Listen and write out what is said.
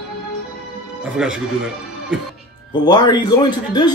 I forgot she could do that. But why are you going to the